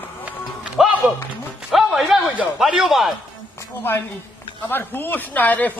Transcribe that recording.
ও বউ, ও ভাই, ইবা কই যাও? বাড়িও ভাই। ও ভাই নি, আমার হুশ নাই রে।